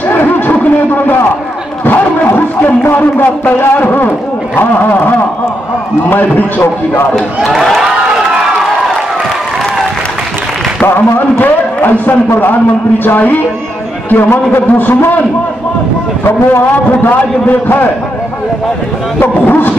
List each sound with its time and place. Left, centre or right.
0.1 s a sound: left
1.9 s a man's voice: left
7.5 s a sound: centre
10.9 s a man's voice: left
16.3 s a man's voice: left
17.1 s a man's voice: left
19.1 s a man's voice: left